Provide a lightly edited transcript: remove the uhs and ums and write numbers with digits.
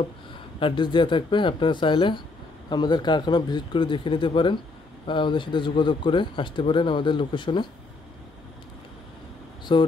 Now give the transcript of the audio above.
Address দেওয়া থাকবে, আপনারা চাইলে আমাদের কারখানা ভিজিট করে দেখে নিতে পারেন, আমাদের সাথে যোগাযোগ করে আসতে পারেন আমাদের লোকেশনে। সো।